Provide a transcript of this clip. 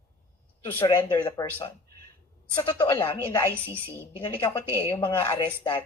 To surrender the person. Sa totoo lang, in the ICC, binalikan ko yung mga arrest dati.